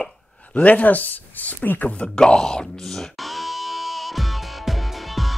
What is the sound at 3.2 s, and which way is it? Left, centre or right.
Music, centre.